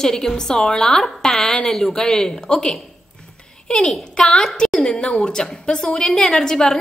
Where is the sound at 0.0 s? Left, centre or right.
Centre.